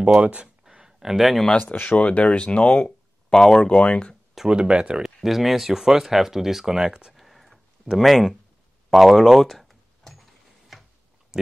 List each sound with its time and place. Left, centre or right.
0.2 s speech: right
0.7 s a sound: centre
1.6 s speech: left
3.3 s speech: centre
3.7 s speech: left
4.5 s speech: centre
5.0 s speech: centre
7.2 s a sound: centre